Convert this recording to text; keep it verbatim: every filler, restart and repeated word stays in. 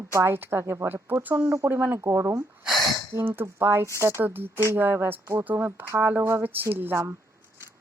Byte কাকে বলে, প্রচণ্ড পরিমাণে গরম, কিন্তু বাইটটা তো দিতেই হয়। ব্যাস, প্রথমে ভালোভাবে ছিললাম।